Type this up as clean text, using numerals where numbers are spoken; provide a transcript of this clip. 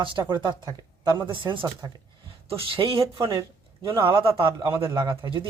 5টা করে তার থাকে, তার মধ্যে সেন্সার থাকে। তো সেই হেডফোনের জন্য আলাদা তার আমাদের লাগাতে হয়। যদি।